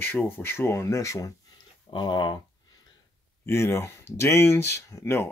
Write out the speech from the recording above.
Sure, for sure on this one. You know, jeans, no.